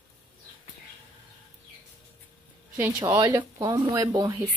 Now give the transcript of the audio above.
Gente, olha como é bom